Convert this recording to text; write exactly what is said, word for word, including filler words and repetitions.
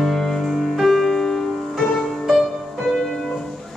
(no speech)